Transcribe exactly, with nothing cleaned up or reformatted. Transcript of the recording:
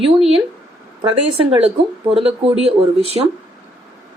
Union பிரதேசங்களுக்கும் பொருந்தக்கூடிய ஒரு விஷயம்.